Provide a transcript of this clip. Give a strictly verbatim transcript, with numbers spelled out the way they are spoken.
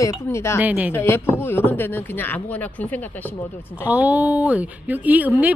예쁩니다. 네네네. 자, 예쁘고 요런 데는 그냥 아무거나 군생 갖다 심어도 진짜. 오, 이 읍내.